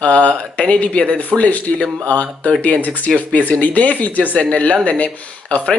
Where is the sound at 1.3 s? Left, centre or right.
Left.